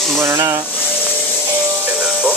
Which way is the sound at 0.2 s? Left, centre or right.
Right.